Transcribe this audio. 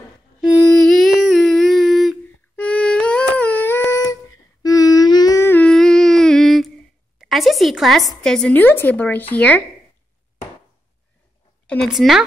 As you see, class, there's a new table right here. And it's not